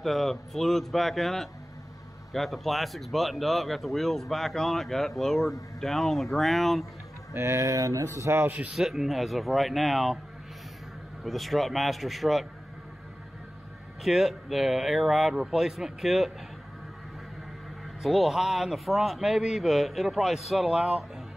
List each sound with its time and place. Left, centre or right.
0.0 s speech: centre
7.3 s speech: right
8.7 s speech: centre
11.2 s speech: centre
14.0 s speech: centre
18.0 s speech: centre